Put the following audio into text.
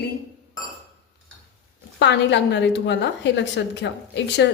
पाणी लागणार आहे तुम्हाला, हे लक्षात घ्या. एक.